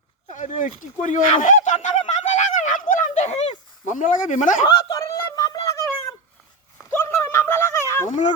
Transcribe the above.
আরে কি করি? আরে তোর নামে মামলা লাগাইয়াম বললাম দেখিস। মামলা লাগাবি মানে? ও তোর নামে মামলা লাগাইয়াম, তোর নামে মামলা লাগাইয়াম। মামলা।